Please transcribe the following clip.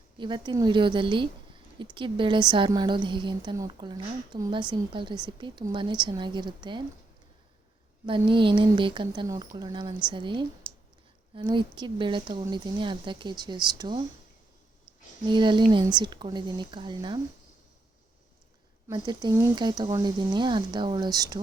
ಇವತ್ತಿನ ವಿಡಿಯೋದಲ್ಲಿ ಇದ್ಕಿದ ಬೇಳೆ ಸಾರು ಮಾಡೋದು ಹೇಗೆ ಅಂತ ನೋಡ್ಕೊಳ್ಳೋಣ. ತುಂಬ ಸಿಂಪಲ್ ರೆಸಿಪಿ, ತುಂಬಾ ಚೆನ್ನಾಗಿರುತ್ತೆ. ಬನ್ನಿ, ಏನೇನು ಬೇಕಂತ ನೋಡ್ಕೊಳ್ಳೋಣ ಒಂದ್ಸರಿ. ನಾನು ಇದ್ಕಿದ ಬೇಳೆ ತೊಗೊಂಡಿದ್ದೀನಿ ಅರ್ಧ ಕೆಜಿಯಷ್ಟು. ನೀರಲ್ಲಿ ನೆನೆಸಿಟ್ಕೊಂಡಿದ್ದೀನಿ ಕಾಳನ್ನ. ಮತ್ತು ತೆಂಗಿನಕಾಯಿ ತೊಗೊಂಡಿದ್ದೀನಿ ಅರ್ಧ ಹೋಳಷ್ಟು.